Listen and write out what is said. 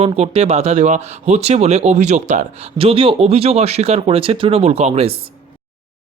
করতে বাধা দেওয়া হচ্ছে বলে অভিযোগ তার। যদিও অভিযোগ অস্বীকার করেছে তৃণমূল কংগ্রেস।